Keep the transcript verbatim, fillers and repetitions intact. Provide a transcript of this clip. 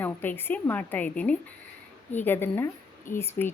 ಉಪಯೋಗಿಸಿ ಮಾಡ್ತಾಯಿದ್ದೀನಿ. ಈಗ ಅದನ್ನು ಈ ಸ್ವೀಟ್.